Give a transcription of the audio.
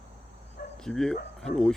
집이 한